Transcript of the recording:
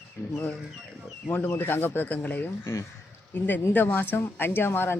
மூன்று மூன்று தங்கப்பதக்கங்களையும் இந்த மாதம் 5ஆம் 6ஆம்.